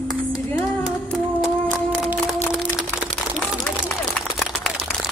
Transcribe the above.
Свято.